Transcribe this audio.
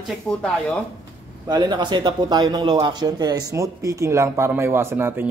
Check po tayo. Bale, nakaseta po tayo ng low action, kaya smooth picking lang para maiwasan natin.